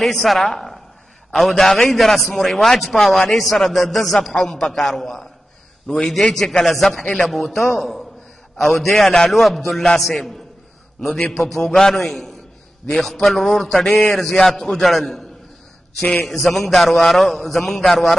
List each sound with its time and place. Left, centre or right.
0.0 s a woman's voice: centre
5.9 s a man's voice: centre
16.3 s a man's voice: centre